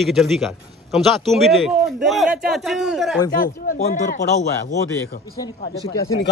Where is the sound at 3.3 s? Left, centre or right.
Left.